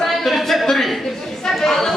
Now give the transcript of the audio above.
33.